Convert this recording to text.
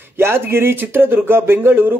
Yadgir, Chitradurga, Bengaluru.